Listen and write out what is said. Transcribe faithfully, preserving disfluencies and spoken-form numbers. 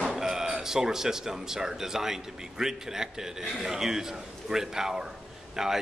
uh, solar systems are designed to be grid connected and they use grid power. Now, I